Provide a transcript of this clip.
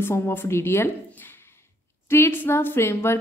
Form of DDL. Creates the framework.